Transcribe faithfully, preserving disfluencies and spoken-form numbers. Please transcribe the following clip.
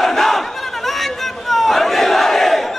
నాయకత్వం.